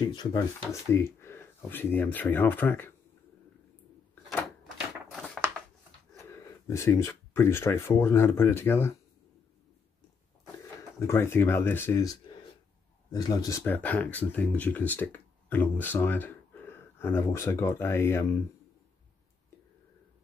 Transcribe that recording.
Sheets for both. That's the obviously the M3 Halftrack. It seems pretty straightforward on how to put it together. The great thing about this is there's loads of spare packs and things you can stick along the side, and I've also got a